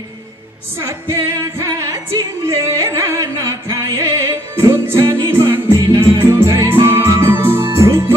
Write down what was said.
सत्य आँखा चिम्लेर नखाए रुन्छ नि मन बिना रुँदैन।